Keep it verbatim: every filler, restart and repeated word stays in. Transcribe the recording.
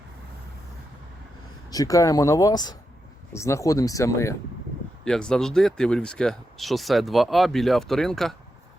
Чекаємо на вас. Знаходимося ми, як завжди, Тиврівське шосе два А біля авторинка.